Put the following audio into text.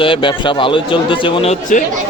ব্যবসা ভালোই চলতেছে মনে হচ্ছে।